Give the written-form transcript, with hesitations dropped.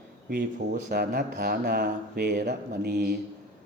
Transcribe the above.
Vibhūsanaṭṭhānā veramaṇī.